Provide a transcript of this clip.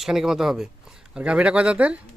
খানিকের মতো হবে। আর গাভীটা কয় দাঁতের?